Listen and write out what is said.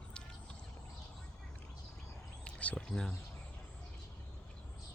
สวยงาม